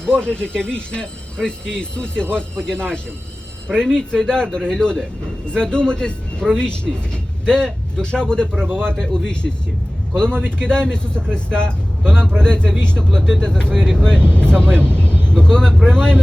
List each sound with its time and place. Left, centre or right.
0.0 s a man's voice: left